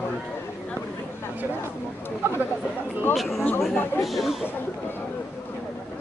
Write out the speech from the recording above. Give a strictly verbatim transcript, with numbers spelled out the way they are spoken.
Two minutes.